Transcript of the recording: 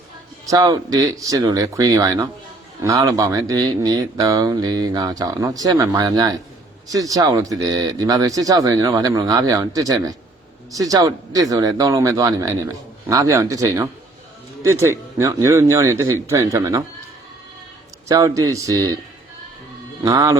6 1 8လို့လည်းခွေးနေပါရင်နော်5လို့ပေါက်မယ်1 2 3 4 5 6နော်ချက်မယ်မာယာများရင်8 6လို့ဖြစ်တယ်ဒီမှာဆို8 6ဆိုရင်ကျွန်တော်ဗာထည့်မလို့5ဖြစ်အောင်1ထည့်မယ်8 6 1ဆိုလဲ3လုံးပဲသွားနေမယ်အဲ့နေမယ်5ဖြစ်အောင်1ထိတ်နော်1ထိတ်နော်ညတို့ညောနေ1ထိတ်ထွက်ရင်ထွက်မယ်နော်6 1 8 5လို့။